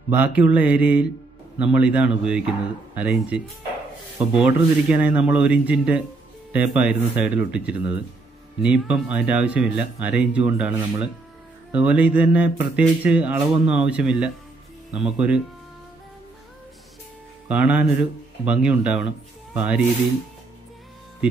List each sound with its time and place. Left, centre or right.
0.1 s speech: centre
17.5 s speech: centre